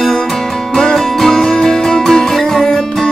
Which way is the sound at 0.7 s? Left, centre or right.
Centre.